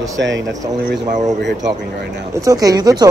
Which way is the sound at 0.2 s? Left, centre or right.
Right.